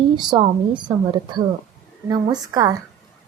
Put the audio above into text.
स्वामी समर्थ. नमस्कार.